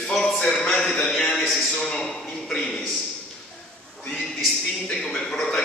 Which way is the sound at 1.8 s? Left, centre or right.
Centre.